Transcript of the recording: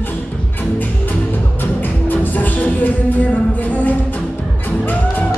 Zawsze kiedy nie ma mnie.